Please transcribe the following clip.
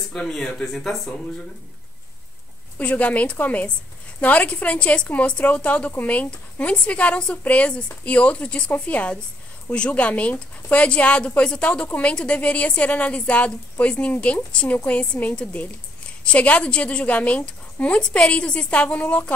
Para minha apresentação no julgamento. O julgamento começa. Na hora que Francesco mostrou o tal documento, muitos ficaram surpresos e outros desconfiados. O julgamento foi adiado, pois o tal documento deveria ser analisado, pois ninguém tinha o conhecimento dele. Chegado o dia do julgamento, muitos peritos estavam no local.